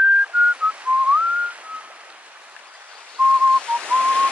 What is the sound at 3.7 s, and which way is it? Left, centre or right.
Whistling, left.